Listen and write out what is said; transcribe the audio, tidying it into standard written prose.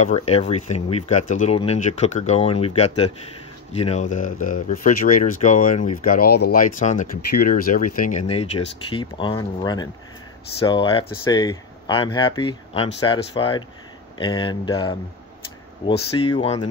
Cover everything. We've got the little Ninja cooker going. We've got the, you know, the refrigerators going. We've got all the lights on, the computers, everything, and they just keep on running. So I have to say, I'm happy, I'm satisfied, and we'll see you on the